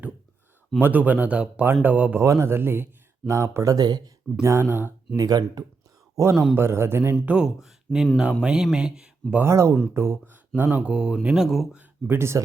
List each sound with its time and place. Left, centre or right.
0.8 s speech: right
1.6 s speech: right
2.2 s speech: right
4.4 s a man's voice: right
5.1 s speech: right
6.2 s speech: right
6.6 s a man's voice: right
7.3 s speech: centre
7.9 s speech: centre
8.2 s speech: centre
9.4 s a man's voice: right; by 11.4 s centre
11.4 s speech: centre
12.0 s a man's voice: right